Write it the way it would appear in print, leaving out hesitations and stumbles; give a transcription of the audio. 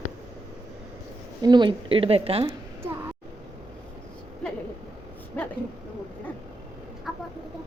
ಇನ್ನು ಇಡಬೇಕಾ?